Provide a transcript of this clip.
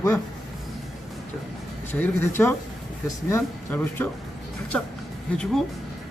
뭐야? 자, 이렇게 됐죠? 됐으면 잘 보십시오. 살짝 해주고.